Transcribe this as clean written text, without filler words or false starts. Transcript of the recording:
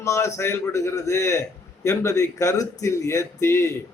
செயல்படுகிறது என்பதை கருத்தில் ஏற்றி.